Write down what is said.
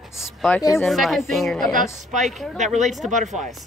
Spike is in my Second thing about fingernails. Spike that relates to butterflies.